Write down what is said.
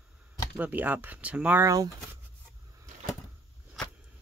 Will be up tomorrow.